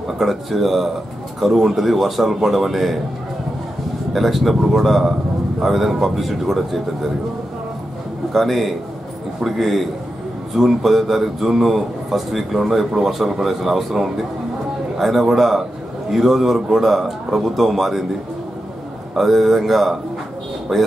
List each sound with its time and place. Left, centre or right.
0.2 s a man's voice: centre
4.1 s a man's voice: centre
8.3 s a man's voice: centre
19.1 s a man's voice: centre